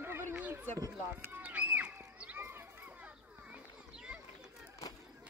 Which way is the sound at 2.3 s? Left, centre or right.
Right.